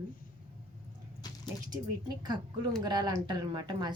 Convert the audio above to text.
Next వీటిని కక్కులు ఉంగరాలు అంటారనమాట మా.